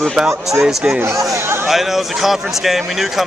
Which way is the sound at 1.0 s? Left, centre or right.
Right.